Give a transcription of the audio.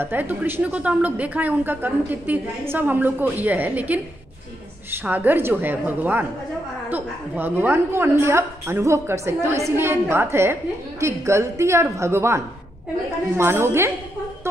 है। तो कृष्ण को तो हम लोग देखा है, उनका कर्म कितनी सब हम लोग को यह है, लेकिन सागर जो है भगवान, तो भगवान को ओनली आप अनुभव कर सकते हो। इसीलिए एक बात है कि गलती और भगवान मानोगे। तो।